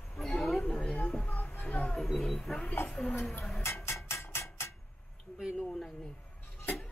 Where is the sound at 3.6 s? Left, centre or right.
Left.